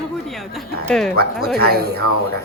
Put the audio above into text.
ผู้เดียวจ้ะ เออ วัดโพชัยเฮานะ